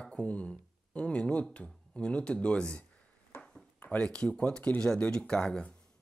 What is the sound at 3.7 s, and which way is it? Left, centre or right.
Speech, centre.